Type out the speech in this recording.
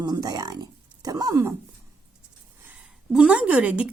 Yani. Tamam mı? Buna göre dik